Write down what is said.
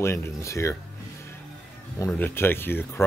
Engines here. Wanted to take you across.